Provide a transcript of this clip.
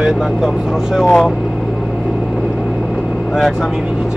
Jednak to wzruszyło. A jak sami widzicie,